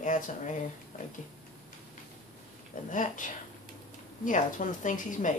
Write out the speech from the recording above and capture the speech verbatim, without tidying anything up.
Add something right here. Like, and that. Yeah, that's one of the things he's made.